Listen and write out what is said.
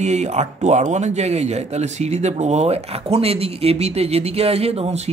এই R2 R1-এর জায়গায় যায়, তাহলে সিডিতে প্রবাহ হয় এখন এদিকে এবিতে যেদিকে আছে, তখন।